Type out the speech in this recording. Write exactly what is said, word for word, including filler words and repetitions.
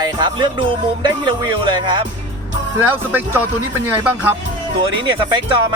ครับ เลือกดูมุมได้ทีละวิวเลยครับ แล้วสเปคจอตัวนี้เป็นยังไงบ้างครับ ตัวนี้เนี่ยสเปคจอ